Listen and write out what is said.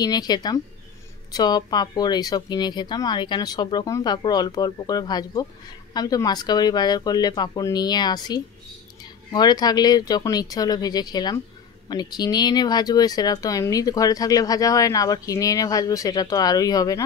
কিনে খেতাম, চপ পাঁপড় এইসব কিনে খেতাম। আর এখানে সব রকম পাঁপড় অল্প অল্প করে ভাজবো। আমি তো মাসকাবারি বাজার করলে পাঁপড় নিয়ে আসি, ঘরে থাকলে যখন ইচ্ছা হলো ভেজে খেলাম। মানে কিনে এনে ভাজবো সেটা তো এমনি ঘরে থাকলে ভাজা হয় না, আবার কিনে এনে ভাজবো সেটা তো আরোই হবে না।